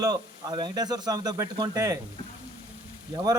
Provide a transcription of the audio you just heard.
ఆ వెంకటేశ్వర స్వామితో పెట్టుకుంటే ఎవరు.